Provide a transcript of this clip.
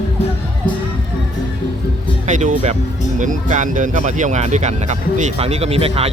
ให้ดูแบบเหมือนการเดินเข้ามาเที่ยวงานด้วยกันนะครับ นี่ฝั่งนี้ก็มีแม่ค้า